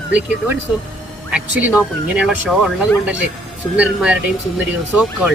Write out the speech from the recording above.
Public so actually നോക്കൂ, ഇങ്ങനെയുള്ള show ഉള്ളത് കൊണ്ടല്ലേ സുന്ദരന്മാരുടെയും സുന്ദരികളും സോ കോൾഡ്.